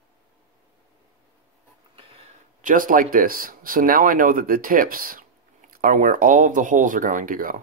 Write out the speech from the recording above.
Just like this. So now I know that the tips are where all of the holes are going to go.